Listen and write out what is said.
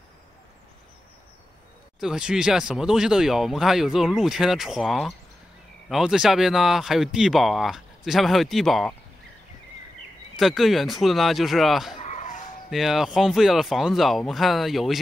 这个区域现在什么东西都有，我们看有这种露天的床，然后这下边呢还有地堡啊，这下面还有地堡，在更远处的呢就是那些荒废掉的房子啊，我们看有一些。